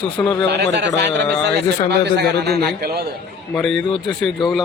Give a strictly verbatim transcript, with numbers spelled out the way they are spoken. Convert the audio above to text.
చూస్తున్నారు కదా, మరి ఇక్కడ ఐదు సంత అయితే జరుగుతుంది. మరి ఇది వచ్చేసి జోగుల.